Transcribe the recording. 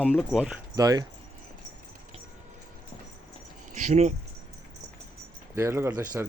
Çamlık var dayı. Şunu değerli kardeşler.